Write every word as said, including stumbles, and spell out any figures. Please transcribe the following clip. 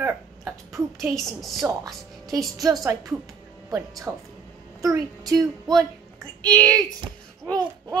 That's poop tasting sauce. Tastes just like poop, but it's healthy. Three, two, one, eat!